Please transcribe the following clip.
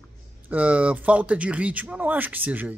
Falta de ritmo, eu não acho que seja